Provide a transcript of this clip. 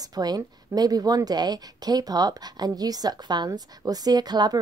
Point, maybe one day K-pop and Yoosuk fans will see a collaboration.